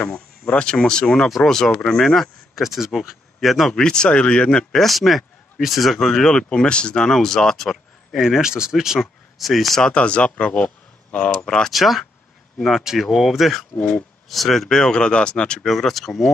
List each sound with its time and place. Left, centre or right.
0.0 s speech: centre
3.7 s speech: centre
4.7 s speech: centre
11.7 s speech: centre
15.7 s speech: centre